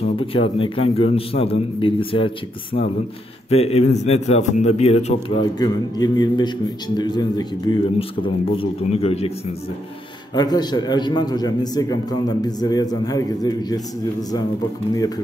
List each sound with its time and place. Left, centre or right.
0.2 s a man's voice: left
5.6 s a man's voice: centre
10.3 s a man's voice: centre